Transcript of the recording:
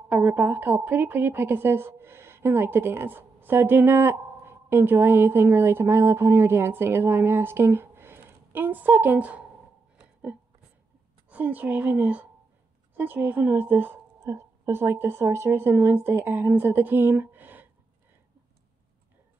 A ripoff called Pretty Pretty Pegasus and like to dance. So do not enjoy anything related to My Little Pony or dancing is what I'm asking. And second, since Raven was like the sorceress and Wednesday Addams of the team,